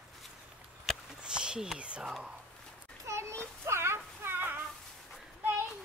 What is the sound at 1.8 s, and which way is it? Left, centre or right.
Speech, right.